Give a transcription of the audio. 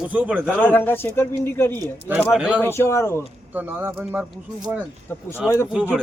પૂછવું પડે જરૂર. તમારા સંગાત છેતરપિંડી કરીએ એ તમારા ભાઈ પૈસા વાળો. તો નાના ભાઈ મારે પૂછવું પડે ને. તો પૂછવું હોય તો પૂછજો.